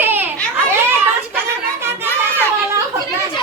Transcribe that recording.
10 টাকা।